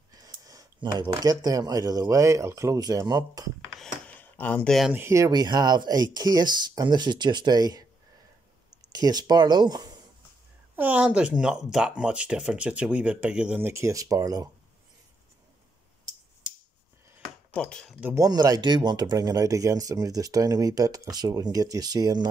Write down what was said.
Now we'll get them out of the way. I'll close them up. And then here we have a case, and this is just a Case Barlow. And there's not that much difference. It's a wee bit bigger than the Case Barlow. But the one that I do want to bring it out against, I move this down a wee bit so we can get you seeing.